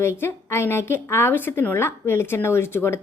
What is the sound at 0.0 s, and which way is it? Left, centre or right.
A woman's voice, left.